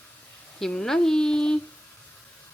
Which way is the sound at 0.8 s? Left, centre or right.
Centre.